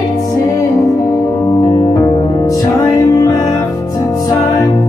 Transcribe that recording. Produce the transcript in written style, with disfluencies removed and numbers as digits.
Time after time.